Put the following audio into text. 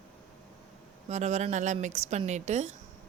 வர வர நல்லா மிக்ஸ் பண்ணிவிட்டு.